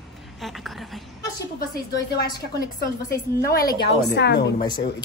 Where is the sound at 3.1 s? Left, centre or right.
Left.